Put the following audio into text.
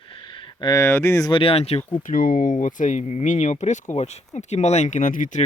Один із варіантів: куплю оцей міні-оприскувач, ну, такий маленький на 2-3.